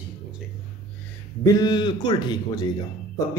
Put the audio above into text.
ठीक हो जाएगा, बिल्कुल ठीक हो जाएगा। कभी।